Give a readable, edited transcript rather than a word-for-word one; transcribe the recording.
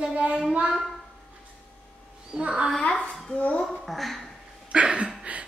Today, Mom. No, I have school.